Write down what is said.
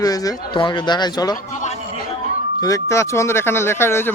রয়েছে, তোমাকে দেখাই চলো। তো দেখতে পাচ্ছ বন্ধুরা, এখানে লেখা রয়েছে।